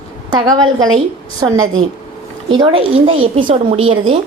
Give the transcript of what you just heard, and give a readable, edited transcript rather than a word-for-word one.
தகவல்களை சொன்னது. இதோட இந்த எபிசோடு முடிகிறது.